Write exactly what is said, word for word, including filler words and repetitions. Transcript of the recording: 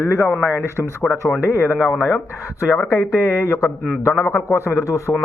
హెల్దీగా ఉన్నాయండి. స్టిమ్స్ కూడా చూడండి ఏ విధంగా ఉన్నాయో. సో ఎవరికైతే ఈ యొక్క దొండ మొక్కల కోసం ఎదురు చూస్తూ.